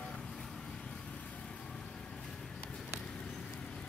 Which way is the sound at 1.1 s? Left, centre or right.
Left.